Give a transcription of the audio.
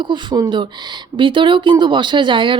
খুব সুন্দর। ভিতরেও কিন্তু বসার জায়গা।